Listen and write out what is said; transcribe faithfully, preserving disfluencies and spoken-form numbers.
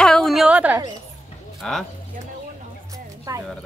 Se unió otra. ¿Ah? Yo me uno a ustedes. De verdad.